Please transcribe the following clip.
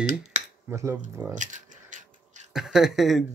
मतलब।